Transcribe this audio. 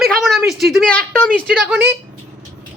আমি খাবো না মিষ্টি, তুমি একটাও মিষ্টি রাখোনি।